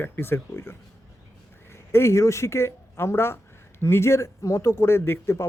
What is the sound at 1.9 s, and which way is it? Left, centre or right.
A man's voice, left.